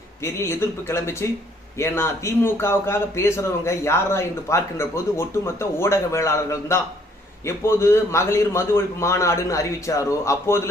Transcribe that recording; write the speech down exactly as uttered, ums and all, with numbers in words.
பெரிய எதிர்ப்பு கிளம்பிச்சு. ஏன்னா திமுகவுக்காக பேசுறவங்க யாரா என்று பார்க்கின்ற போது ஒட்டுமொத்த ஊடகவியலாளர்கள் தான். எப்போது மகளிர் மது ஒழிப்பு மாநாடுன்னு அறிவிச்சாரோ அப்போதுல.